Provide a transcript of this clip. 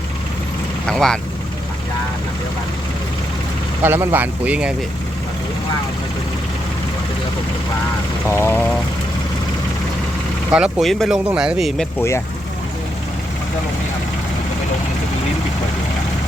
ถังหวาน ถังยาถังเดียวกัน ก็แล้วมันหวานปุ๋ยยังไงพี่ ข้างล่างมันเป็นระบบไฟฟ้า อ๋อ ก็แล้วปุ๋ยมันไปลงตรงไหนนะพี่เม็ดปุ๋ยอ่ะ มันจะลงนี่ครับมันจะไปลงมันจะมีลิ้นปิดเปิดอยู่ครับ